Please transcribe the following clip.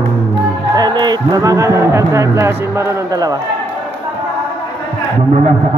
10-8, lamang ang LTI Players in Maroon ng dalawa. Bumula sa.